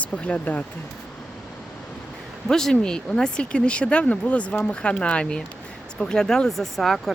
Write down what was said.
Споглядати. Боже мій, у нас тільки нещодавно було з вами ханамі. Споглядали за сакурами.